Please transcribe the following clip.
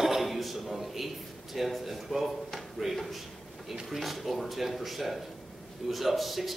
Use among 8th, 10th, and 12th graders increased over 10%. It was up 6.